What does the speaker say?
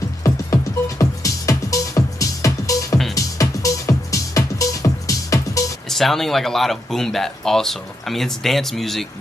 It's sounding like a lot of boom bap also. I mean, it's dance music,